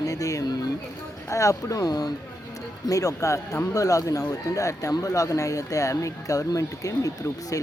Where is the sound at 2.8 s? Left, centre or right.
Left.